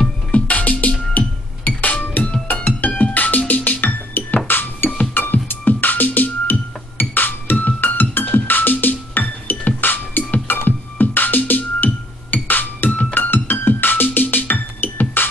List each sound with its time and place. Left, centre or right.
0.3 s music: left